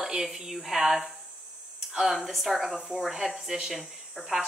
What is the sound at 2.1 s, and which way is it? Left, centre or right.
A woman's voice, centre.